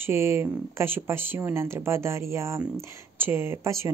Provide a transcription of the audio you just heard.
Și ca și pasiune, a întrebat Daria ce pasiune.